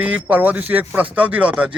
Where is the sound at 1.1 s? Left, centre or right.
Centre.